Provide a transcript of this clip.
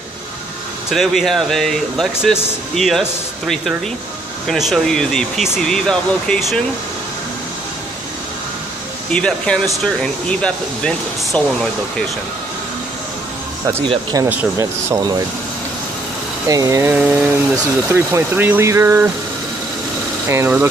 Today we have a Lexus ES 330. I'm going to show you the PCV valve location, evap canister, and evap vent solenoid location. That's evap canister vent solenoid. And this is a 3.3 liter, and we're looking